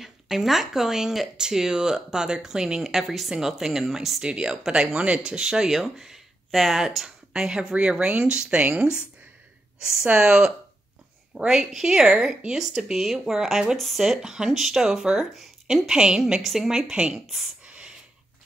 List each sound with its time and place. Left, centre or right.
0.0 s speech: centre
4.2 s speech: centre
8.5 s speech: right
9.8 s speech: centre
16.9 s speech: right
17.6 s a sound: right